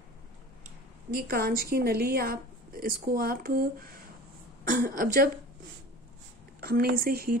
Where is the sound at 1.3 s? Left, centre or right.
Right.